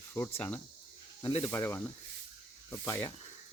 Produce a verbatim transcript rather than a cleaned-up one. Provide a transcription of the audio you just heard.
ഫ്രൂട്ട്സാണ്, നല്ലൊരു പഴമാണ് പപ്പായ.